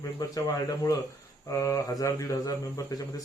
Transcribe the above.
मेंबरच्या वाढल्यामुळं 1000-1500 मेंबर त्याच्यामध्ये.